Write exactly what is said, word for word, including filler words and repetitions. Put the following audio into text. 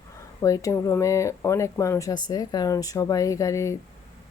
Waiting রুমে অনেক মানুষ আছে, কারণ সবাই গাড়ি।